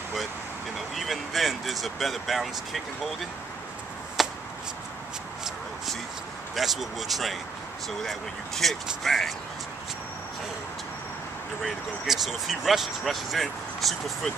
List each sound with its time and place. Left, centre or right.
0.7 s speech: centre
4.2 s a sound: centre
6.5 s speech: centre
11.6 s speech: centre